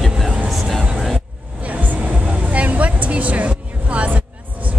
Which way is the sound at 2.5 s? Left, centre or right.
Right.